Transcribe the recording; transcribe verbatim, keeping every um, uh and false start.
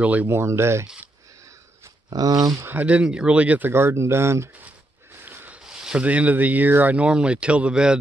Really warm day. Um, I didn't really get the garden done for the end of the year. I normally till the bed.